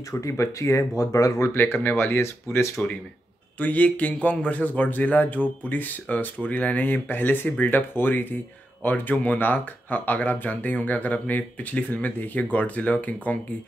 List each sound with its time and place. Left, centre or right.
0.1 s speech: left
3.5 s speech: centre